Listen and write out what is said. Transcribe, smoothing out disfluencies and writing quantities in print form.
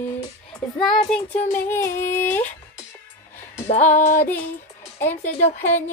It's nothing to me. Body, em sẽ đổ hết.